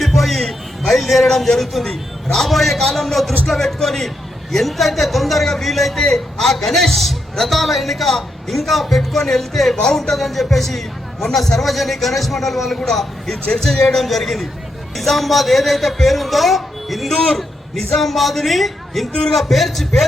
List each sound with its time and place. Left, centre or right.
0.0 s music: centre
0.9 s a man's voice: centre
1.3 s a man's voice: centre